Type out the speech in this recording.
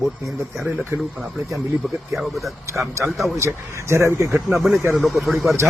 બોટની અંદર ત્યારે લખેલું, પણ આપણે ત્યાં મિલીભગતથી આવા બધા કામ ચાલતા હોય છે. જ્યારે આવી કંઈ ઘટના બને ત્યારે લોકો થોડીક વાર.